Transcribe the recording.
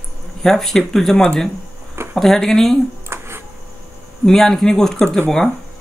ह्या शेप टूलच्या माध्यम. आता ह्या ठिकाणी मी आणखीन एक गोष्ट करतोय बघा.